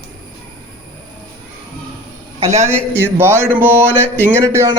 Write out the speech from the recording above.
അല്ലാതെ ഈ ബാ ഇടും പോലെ ഇങ്ങനെ ഇട്ട്.